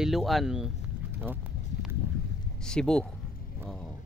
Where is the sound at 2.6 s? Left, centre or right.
Centre.